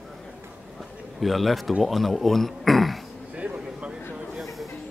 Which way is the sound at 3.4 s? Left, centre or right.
Right.